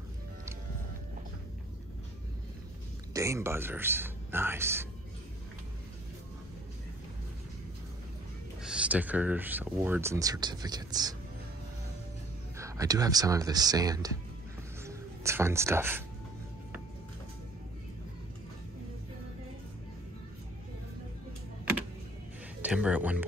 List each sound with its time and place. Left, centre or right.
3.1 s speech: centre
8.6 s speech: centre
12.5 s speech: centre
22.6 s speech: centre